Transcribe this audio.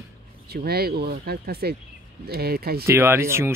像彼有较细，开始。对啊，你像。